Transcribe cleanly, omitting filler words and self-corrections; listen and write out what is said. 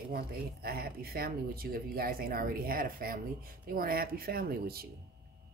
They want a happy family with you. If you guys ain't already had a family, they want a happy family with you.